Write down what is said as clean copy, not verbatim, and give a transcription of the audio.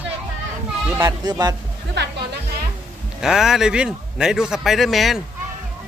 ซื้อบัตรซื้อบัตร ซื้อบัตรก่อนนะคะ เลวินไหนดูสไปเดอร์แมน